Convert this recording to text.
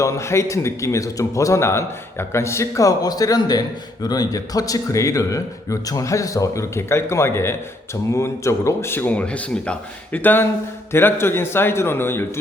하이트 느낌에서 좀 벗어난 약간 시크하고 세련된 이런 이제 터치 그레이를 요청을 하셔서 이렇게 깔끔하게 전문적으로 시공을 했습니다. 일단 대략적인 사이즈로는